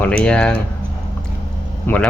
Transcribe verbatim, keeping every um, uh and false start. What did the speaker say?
หมดหรือยัง หมดแล้ว